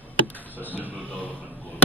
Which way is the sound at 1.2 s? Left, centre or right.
Left.